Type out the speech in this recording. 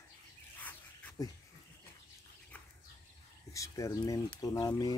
Uy. Eksperimento namin.